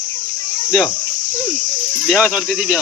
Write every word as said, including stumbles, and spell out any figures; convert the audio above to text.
બેહો બેહો, શાંતિથી બેહો.